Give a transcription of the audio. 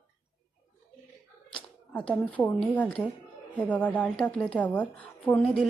आता मी फोडणी घालते. हे बघा, डाळ टाकले, त्यावर फोडणी दिली.